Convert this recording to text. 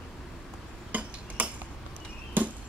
(no speech)